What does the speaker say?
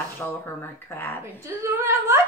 Special hermit crab. I just don't have luck.